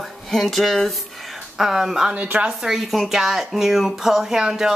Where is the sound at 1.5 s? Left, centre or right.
Centre.